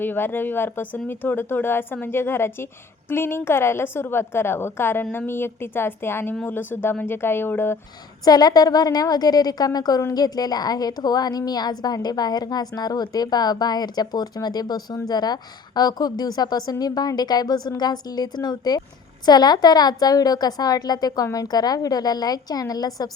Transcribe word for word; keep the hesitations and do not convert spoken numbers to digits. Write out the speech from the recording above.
रविवार रविवारपासून मी थोडं थोडं असं म्हणजे घराची क्लिनिंग करायला सुरुवात करावं, कारण ना मी एकटीच असते आणि मुलंसुद्धा म्हणजे काय एवढं. चला तर भरण्या वगैरे रिकाम्या करून घेतलेल्या आहेत हो. आणि मी आज भांडे बाहेर घासणार होते. बा बाहेरच्या पोर्चमध्ये बसून जरा खूप दिवसापासून मी भांडे काय बसून घासलेच नव्हते. चला तर आजचा व्हिडिओ कसा वाटला ते कमेंट करा, व्हिडिओला लाईक, चॅनलला सबस्क्राईब.